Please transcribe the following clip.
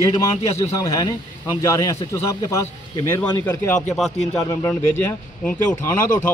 ये डिमांड थी, एसडीएम साहब है नहीं, हम जा रहे हैं एसएचओ साहब के पास कि मेहरबानी करके आपके पास 3-4 मेंबर भेजे हैं, उनके उठाना तो उठाओ।